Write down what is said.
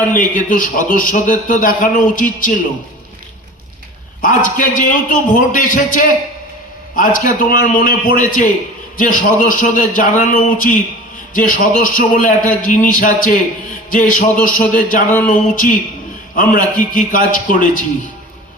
নেই, কিন্তু সদস্যদের তো দেখানো উচিত ছিল। আজকে যেহেতু ভোট এসেছে, আজকে তোমার মনে পড়েছে যে সদস্যদের জানানো উচিত যে সদস্য বলে একটা জিনিস আছে, যে সদস্যদের জানানো উচিত আমরা কি কি কাজ করেছি।